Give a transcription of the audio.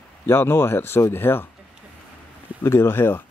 You all know I had to show you the hair. Look at her hair.